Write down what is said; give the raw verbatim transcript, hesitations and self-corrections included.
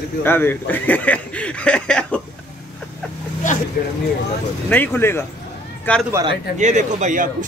हाँ, वेट। नहीं खुलेगा, कर दोबारा। ये देखो भाई, आपको।